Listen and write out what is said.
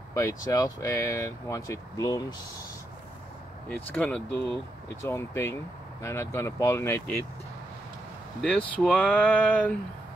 by itself, and once it blooms, it's gonna do its own thing. I'm not gonna pollinate it. This one,